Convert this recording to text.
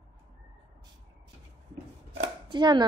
接下来。